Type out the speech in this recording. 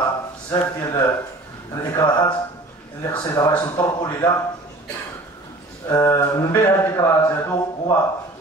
بزاف ديال الاكراهات اللي خص السيد الرئيس نطرقوا ليها. من بين هذه الاكراهات هادو هو.